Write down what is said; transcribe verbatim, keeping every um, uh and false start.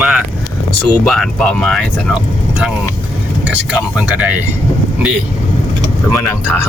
มาสู่บ้านเป้าหมายซะเนาะทาง กสิกรรมเพิ่นก็ได้นี่ เพิ่นมานั่งท่า